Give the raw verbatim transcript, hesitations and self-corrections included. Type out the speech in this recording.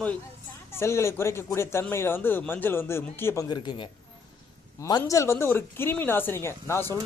நோய் செல்களை குறைக்கக்கூடிய தன்மையில் வந்து மஞ்சள் வந்து முக்கிய பங்கு இருக்குங்க. மஞ்சள் வந்து ஒரு கிருமி நாசினிங்க. நான் சொன்ன.